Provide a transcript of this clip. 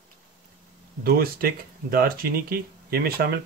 2 stick दालचीनी की ये मैं शामिल।